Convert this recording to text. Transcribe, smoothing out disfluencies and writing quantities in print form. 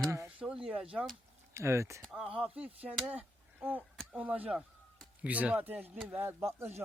Solayacağım. Evet. Hafifçe ne o olacak. Güzel. Domates, biber, patlıcan.